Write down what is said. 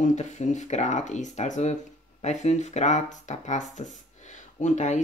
Unter 5 Grad ist. Also bei 5 Grad, da passt es. Und da